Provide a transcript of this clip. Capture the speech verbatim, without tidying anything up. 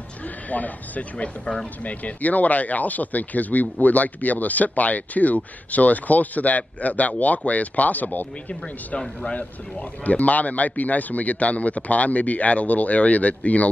Want to situate the berm to make it. You know what I also think is we would like to be able to sit by it too, so as close to that uh, that walkway as possible. Yeah, we can bring stone right up to the walkway. Yep. Mom, it might be nice when we get done with the pond, maybe add a little area that, you know,